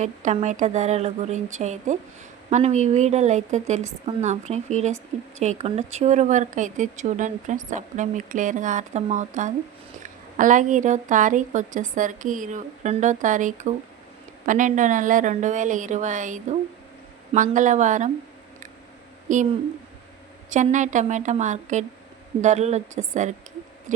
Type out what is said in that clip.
టమాటా ధరల గురించి అయితే మనం ఈ వీడియోలో అయితే తెలుసుకుందాం friends. Video skip చేయకుండా చివరి వరకు అయితే చూడండి ఫ్రెండ్స్, అప్పుడే మీకు క్లియర్గా అర్థమవుతుంది. అలాగే ఈరోజు తారీఖు వచ్చేసరికి 2వ తారీఖు 12వ నెల 2025 మంగళవారం. ఈ చెన్నై టమాటా మార్కెట్ ధరలు వచ్చేసరికి.